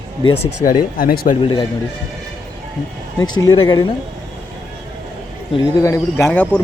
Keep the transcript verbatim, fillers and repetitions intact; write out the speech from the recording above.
B S six ಗಾಡಿ, M X body build ಗಾಡಿ ನೋಡಿ. ನೆಕ್ಸ್ಟ್ ಇಲ್ಲಿರೋ ಗಾಡಿನ ನೋಡಿ. ಇದು ಗಾಡಿ ಬಿಟ್ಟು ಗಾಣಗಾಪುರ್.